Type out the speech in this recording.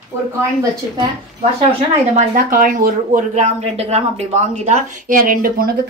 ஒரு காயின் வச்சுருப்பேன். வருஷம் வருஷம் நான் இதை மாதிரி தான் காயின் ஒரு கிராம் 2 கிராம் அப்படி வாங்கி தான் என் 2 பொண்ணுக்கு.